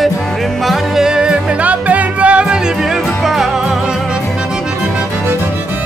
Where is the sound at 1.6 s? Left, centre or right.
Right; by 3.7 s centre.